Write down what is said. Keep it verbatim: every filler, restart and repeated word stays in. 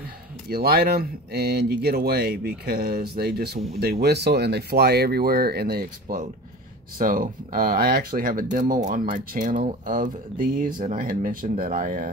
You light them and you get away because they just, they whistle and they fly everywhere and they explode. So uh, I actually have a demo on my channel of these, and I had mentioned that I uh,